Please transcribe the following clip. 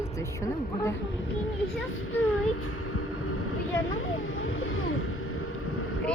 Що не буде. Не щастить. Я не можу.